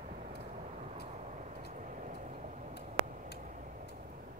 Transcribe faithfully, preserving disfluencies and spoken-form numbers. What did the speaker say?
(no speech)